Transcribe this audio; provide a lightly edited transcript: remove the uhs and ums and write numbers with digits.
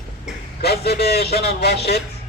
Gazze'de yaşanan vahşet.